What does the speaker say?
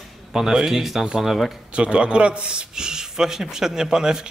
Panewki, stan panewek. Co tu akurat właśnie przednie panewki.